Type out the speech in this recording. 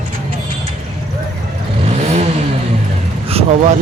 সবারই।